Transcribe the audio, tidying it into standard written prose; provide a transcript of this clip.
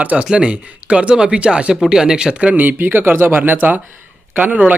असल्याने कर्जमाफीच्या आशेपोटी अनेक शेतकऱ्यांनी पीक कर्ज भरण्याचा कानाडोळा.